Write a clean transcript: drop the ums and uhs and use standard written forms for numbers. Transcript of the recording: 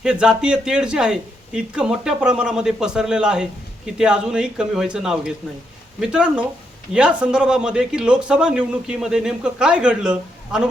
हे जातीय तेढ जे आहे ते इतकं मोठ्या प्रमाणामध्ये पसरलेलं आहे की ते अजूनही कमी व्हायचं नाव घेत नाही. मित्रांनो, या संदर्भामध्ये की लोकसभा निवडणुकीमध्ये नेमकं काय घडलं?